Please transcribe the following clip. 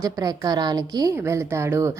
ప్రాకారానికి వెళతాడు.